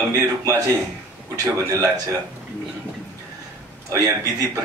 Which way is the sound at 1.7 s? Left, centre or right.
Right.